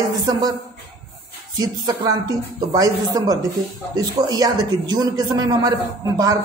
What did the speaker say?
दिसंबर शीत संक्रांति, तो 22 दिसंबर। देखिए तो इसको याद रखिए, जून के समय में हमारे भारत।